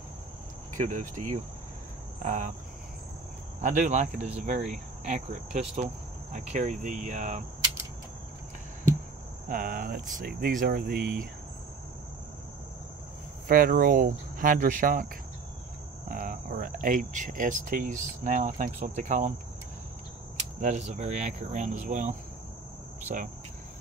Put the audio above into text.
Kudos to you. I do like it. It's a very accurate pistol. I carry the, let's see, these are the Federal Hydra-Shok, or HSTs now, I think is what they call them. That is a very accurate round as well. So,